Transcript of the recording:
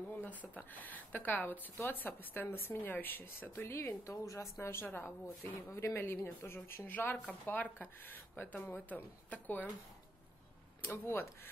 Но у нас это такая вот ситуация, постоянно сменяющаяся. То ливень, то ужасная жара. Вот. И во время ливня тоже очень жарко, парко, поэтому это такое. Вот.